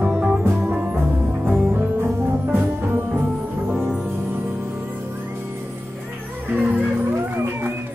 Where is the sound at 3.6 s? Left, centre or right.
Centre.